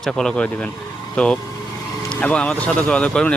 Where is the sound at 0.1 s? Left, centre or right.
Centre.